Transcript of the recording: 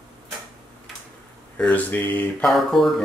Here's the power cord.